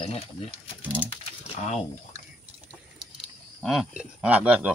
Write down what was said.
Ini. Au. Nah, guys tuh.